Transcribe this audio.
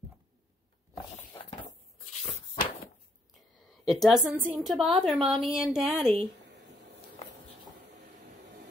It doesn't seem to bother Mommy and Daddy.